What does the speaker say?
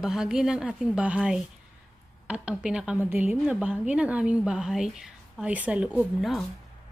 Bahagi ng ating bahay. At ang pinakamadilim na bahagi ng aming bahay ay sa loob ng